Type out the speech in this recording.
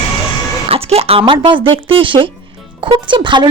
আজকে আমার বাস দেখতে এসে খুব যে ভালো।